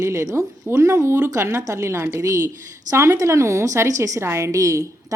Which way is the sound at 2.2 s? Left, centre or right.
Right.